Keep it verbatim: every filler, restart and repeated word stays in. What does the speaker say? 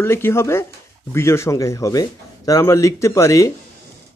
করলে কি হবে? বিজোড় সংখ্যাই হবে। তাহলে আমরা লিখতে পারি।